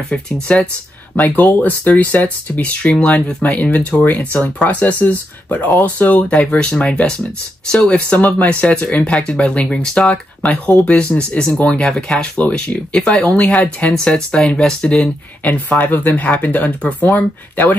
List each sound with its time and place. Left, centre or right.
0.1 s speech: centre